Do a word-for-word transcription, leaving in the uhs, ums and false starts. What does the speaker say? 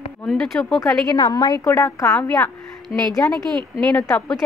ముందు చూపు కలిగిన అమ్మాయి కూడా కావ్య. నిజానికి నేను తప్పు.